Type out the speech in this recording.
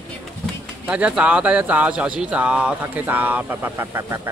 大家早，大家早，小徐早，他可以早，拜拜拜拜拜拜。